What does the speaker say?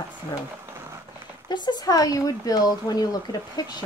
Through. This is how you would build when you look at a picture.